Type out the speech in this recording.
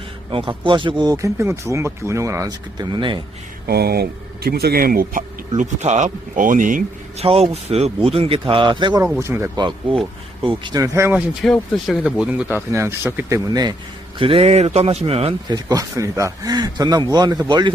갖고 가시고 캠핑은 두 번밖에 운영을 안 하셨기 때문에 기본적인 뭐 루프탑, 어닝, 샤워부스 모든 게 다 새 거라고 보시면 될 것 같고, 그리고 기존에 사용하신 체어부터 시작해서 모든 거 다 그냥 주셨기 때문에 그대로 떠나시면 되실 것 같습니다. 전남 무안에서 멀리.